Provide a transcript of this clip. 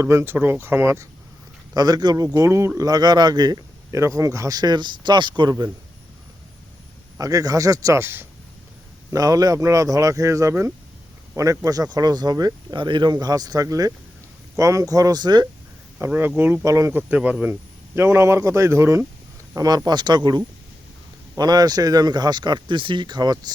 করবেন ছোট খামার, তাদেরকে গরু লাগার আগে এরকম ঘাসের চাষ করবেন। আগে ঘাসের চাষ, না হলে আপনারা ধরা খেয়ে যাবেন, অনেক পয়সা খরচ হবে। আর এরকম ঘাস থাকলে কম খরচে আপনারা গরু পালন করতে পারবেন। যেমন আমার কথাই ধরুন, আমার 5টা গরু, অনায়াসে যে আমি ঘাস কাটতেছি, খাওয়াচ্ছি।